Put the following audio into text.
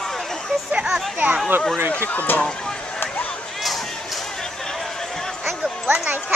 Take a picture of that. All right, look, we're going to kick the ball. I got one nice.